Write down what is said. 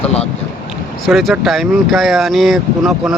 लाभ घ्यावा. सर, याचं टायमिंग काय आहे आणि कुणा कोणा?